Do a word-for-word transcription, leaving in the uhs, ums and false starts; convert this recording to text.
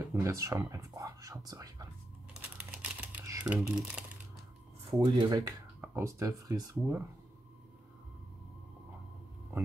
Und das Schaum einfach, oh, schaut es euch an. Schön die Folie weg aus der Frisur. Und